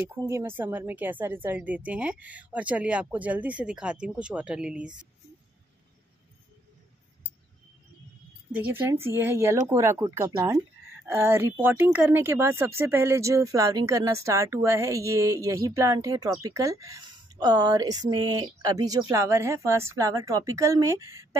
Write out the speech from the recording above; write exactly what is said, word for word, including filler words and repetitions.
देखूंगी मैं समर में कैसा रिजल्ट देते हैं। और चलिए आपको जल्दी से दिखाती हूँ कुछ वाटर लिलीज़। देखिए फ्रेंड्स, ये है येलो कोराकुट का प्लांट। रिपोर्टिंग करने के बाद सबसे पहले जो फ्लावरिंग करना स्टार्ट हुआ है ये यही प्लांट है ट्रॉपिकल। और इसमें अभी जो फ्लावर है first flower tropical में।